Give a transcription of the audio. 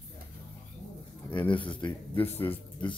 And this is